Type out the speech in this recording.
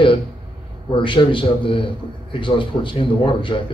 Where Chevys have the exhaust ports in the water jacket.